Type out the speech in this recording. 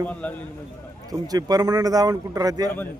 लागलेली म्हैस. तुमची परमनंट दावण कुठं राहते? परभणी.